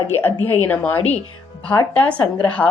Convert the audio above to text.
ಅಧ್ಯಯನ ಮಾಡಿ ಭಾಟ್ಟ ಸಂಗ್ರಹ.